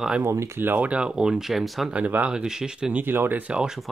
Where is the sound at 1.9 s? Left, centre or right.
Right.